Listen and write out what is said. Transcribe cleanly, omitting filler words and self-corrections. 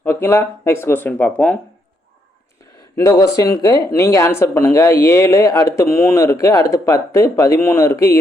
ஓகேங்களா? Next question பார்ப்போம். இந்த கொஸ்டினுக்கு நீங்கள் ஆன்சர் பண்ணுங்கள். 7, அடுத்து 3 இருக்குது, அடுத்து 10, 13 இருக்குது.